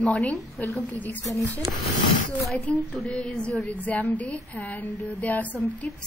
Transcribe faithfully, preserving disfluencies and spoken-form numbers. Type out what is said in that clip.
Morning, welcome to Easy Explanation. So I think today is your exam day and uh, there are some tips.